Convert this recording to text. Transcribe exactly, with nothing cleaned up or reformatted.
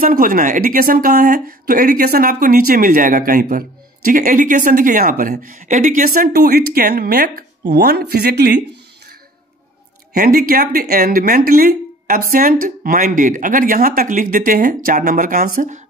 खोजना है, एडिक्शन कहाँ है, तो एडिक्शन आपको नीचे मिल जाएगा कहीं पर, ठीक है। एडिक्शन देखिए यहां पर है, addiction to it can make one physically handicapped and mentally absent minded. अगर यहां तक लिख देते हैं चार नंबर का आंसर।